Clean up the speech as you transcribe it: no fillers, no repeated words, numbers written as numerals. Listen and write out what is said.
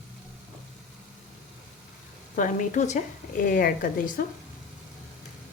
તો આ મીઠું છે એ એડ કરી દઈશું.